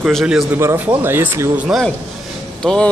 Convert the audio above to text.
Такой железный марафон, а если узнают, то